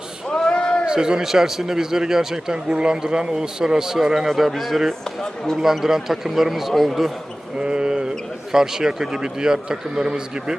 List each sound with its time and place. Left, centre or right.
0.3 s a sound: centre
0.9 s a man's voice: centre
5.0 s speech: centre
5.5 s a man's voice: centre
7.6 s a man's voice: centre